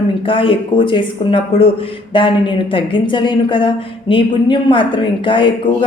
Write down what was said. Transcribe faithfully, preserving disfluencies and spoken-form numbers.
ఇంకా ఎక్కువ చేసుకున్నప్పుడు దాన్ని నేను తగ్గించలేను కదా. నీ పుణ్యం మాత్రం ఇంకా ఎక్కువగా.